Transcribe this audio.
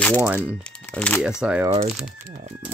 One of the SIRs.